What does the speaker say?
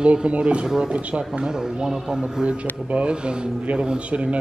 Locomotives that are up at Sacramento, one up on the bridge up above and the other one sitting next.